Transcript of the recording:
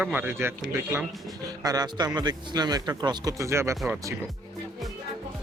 আর এই যে এখন দেখলাম, আর রাস্তায় আমরা দেখছিলাম একটা ক্রস করতে যা ব্যথা পাচ্ছিল।